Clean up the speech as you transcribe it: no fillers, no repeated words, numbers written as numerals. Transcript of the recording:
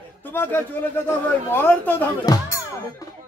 তোমাকে চলে যেতে হবে মর্তধামে।